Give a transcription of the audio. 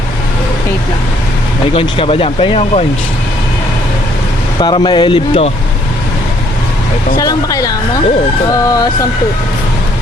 Wait lang. May coins ka ba dyan? Pahinga ang coins. Para ma-elib to. Isa lang ba kailangan mo? Oo, isa lang. O, 10.